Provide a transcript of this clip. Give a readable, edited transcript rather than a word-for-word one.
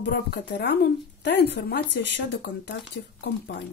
Обробка терамом та інформація щодо контактів компанії.